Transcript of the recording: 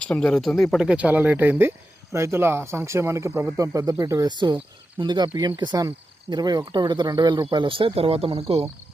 జరుగుతుంది. ఇప్పటికే చాలా లేట్ అయింది. రైతుల సంక్షేమానికి ప్రభుత్వం పెద్దపీట వేస్తూ ముందుగా PM Kisan 21వ విడత 2000 రూపాయలు వస్తాయి. తర్వాత మనకు